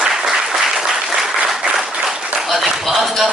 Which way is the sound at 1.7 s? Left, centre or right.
Centre.